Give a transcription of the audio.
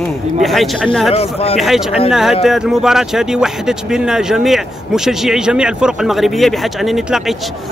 بحيث ان هذه المباراة هذه وحدت بين جميع مشجعي جميع الفرق المغربية، بحيث انني تلاقيت.